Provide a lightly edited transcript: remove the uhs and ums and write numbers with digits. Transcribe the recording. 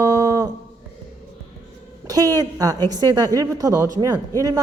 X에다 1부터 넣어주면 1